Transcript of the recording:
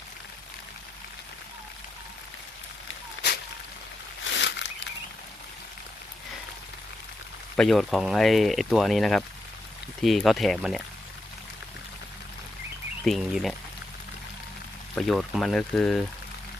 ประโยชน์ของไอ้ตัวนี้นะครับ ที่เขาแถมมาเนี่ย ติ่งอยู่เนี่ย ประโยชน์ของมันก็คือ